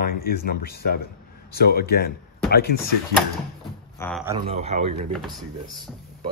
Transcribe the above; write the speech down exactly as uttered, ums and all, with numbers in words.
Is number seven. So again, I can sit here. Uh, I don't know how you're gonna be able to see this, but.